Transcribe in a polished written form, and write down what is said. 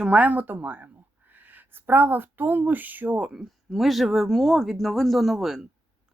Що маємо, то маємо. Справа в тому, що ми живемо від новин до новин.